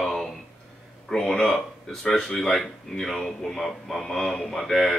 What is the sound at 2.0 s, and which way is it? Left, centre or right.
Speech, centre.